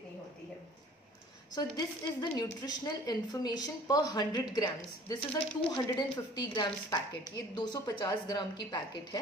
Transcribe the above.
होती है। So this is the nutritional information per 100 grams. This is a 250 grams packet. ये 250 ग्राम की packet है।